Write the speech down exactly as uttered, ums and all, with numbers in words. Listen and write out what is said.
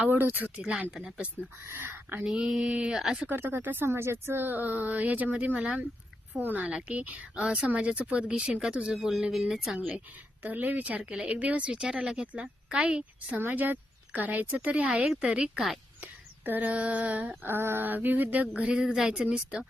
आवडच होती लहानपणापासून. आणि असं करता करता समाजाचं अं, ह्याच्यामध्ये मला फोन आला की अं, समाजाचं पद घेशील का, तुझं बोलणं बिलणं चांगलं आहे. तर लय विचार केला, एक दिवस विचारायला घेतला, काय समाजात करायचं तरी आहे तरी काय. तर अं, विविध घरी जायचं नसतं.